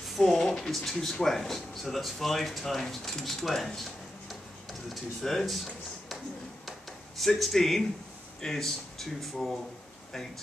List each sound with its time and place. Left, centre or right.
0.2 s speech: centre
3.4 s a sound: centre
4.8 s speech: centre
7.2 s speech: centre